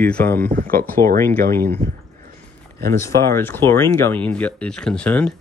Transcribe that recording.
You've got chlorine going in. And as far as chlorine going in is concerned,